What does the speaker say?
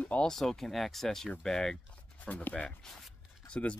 You also can access your bag from the back. So this